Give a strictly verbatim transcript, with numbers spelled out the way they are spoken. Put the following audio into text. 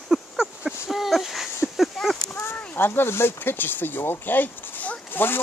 That's mine. I'm gonna make pictures for you, okay? Okay. What do you